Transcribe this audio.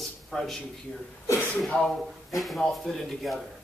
Spreadsheet here to see how they can all fit in together.